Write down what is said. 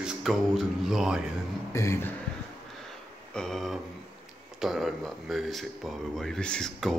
Is Golden Lion Inn. I don't own that music, by the way. This is